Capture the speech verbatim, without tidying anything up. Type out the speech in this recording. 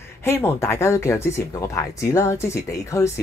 希望大家都繼續支持唔同嘅牌子啦，支持地區小。